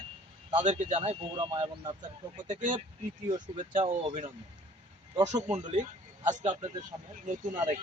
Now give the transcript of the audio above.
তাদেরকে জানাই বগুড়া মায়াবন নার্সারির পক্ষ থেকে প্রীতি ও শুভেচ্ছা ও অভিনন্দন। দর্শক মণ্ডলী, আজকে আপনাদের সামনে নতুন আরেক।